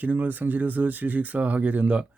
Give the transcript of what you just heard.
기능을 상실해서 질식사하게 된다.